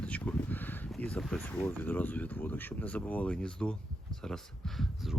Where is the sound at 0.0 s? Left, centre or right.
Centre.